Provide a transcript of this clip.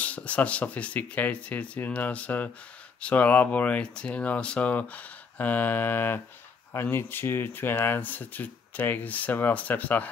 Such sophisticated, you know, so elaborate, you know, so I need to enhance, to take several steps.